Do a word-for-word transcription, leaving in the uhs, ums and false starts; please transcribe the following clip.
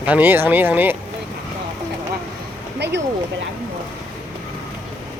ทางนี้ทางนี้ทางนี้ เลยถามต่อแต่บอกว่า ไม่อยู่ไปร้านหมู